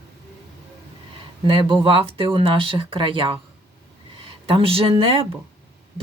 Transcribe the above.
Не бував ти у наших краях. Там же небо.